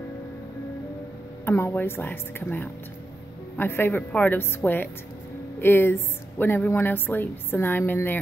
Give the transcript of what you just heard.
I'm always last to come out. My favorite part of Sweat is when everyone else leaves and I'm in there.